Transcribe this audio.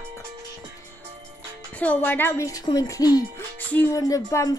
So right now we need to come and clean. See you on the bam.